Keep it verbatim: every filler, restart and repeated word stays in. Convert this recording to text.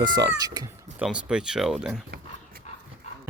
Красавчики. Там спить ще один.